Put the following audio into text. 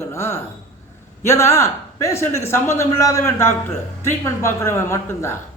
ஏன்னா பேஷண்ட்டுக்கு சம்மந்தம் இல்லாதவன் டாக்டர், ட்ரீட்மெண்ட் பார்க்குறவன் மட்டும்தான்.